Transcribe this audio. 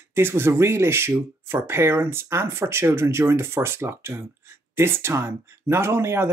This was a real issue for parents and for children during the first lockdown. This time, not only are